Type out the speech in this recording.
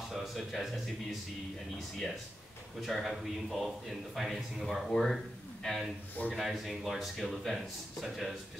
Such as SABSC and ECS, which are heavily involved in the financing of our org and organizing large-scale events such as